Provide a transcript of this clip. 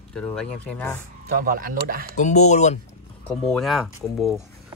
Từ từ anh em xem nhá. Cho vào là ăn nốt đã. Combo luôn. Combo nhá. Combo.